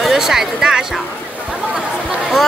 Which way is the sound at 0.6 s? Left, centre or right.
Centre.